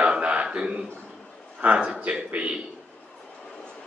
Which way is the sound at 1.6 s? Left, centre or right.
Right.